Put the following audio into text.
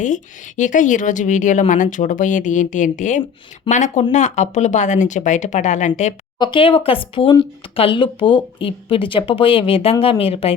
ఇక ఈరోజు వీడియోలో మనం చూడబోయేది ఏంటి అంటే, మనకున్న అప్పుల బాధ నుంచి బయటపడాలంటే ఒకే ఒక స్పూన్ కల్లుప్పు ఇప్పుడు చెప్పబోయే విధంగా మీరు.